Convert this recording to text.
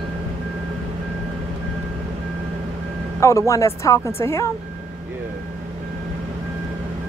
Oh, the one that's talking to him? Yeah.